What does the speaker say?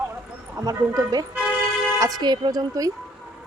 আমার গন্তব্যে। আজকে এ পর্যন্তই।